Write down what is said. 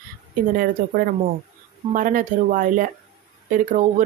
இந்த நேரத்தில் கூட நம்ம மரண தருவாயில் இருக்கிற ஒவ்வொரு.